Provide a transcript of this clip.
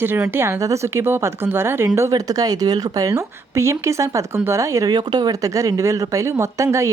ఇచ్చేటువంటి అన్నదాత సుఖీభవ పథకం ద్వారా రెండో విడతగా 5,000 రూపాయలను, PM Kisan పథకం ద్వారా 21వ విడతగా 2,000 రూపాయలు, మొత్తంగా.